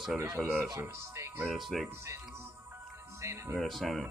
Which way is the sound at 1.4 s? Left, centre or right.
Centre.